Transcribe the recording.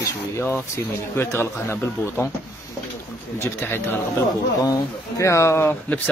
شوية في simili cuir، تغلق هنا بال bouton، الجيب تاعها يتغلق بال bouton، فيها لبسه.